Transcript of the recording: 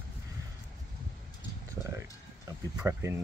So I'll be prepping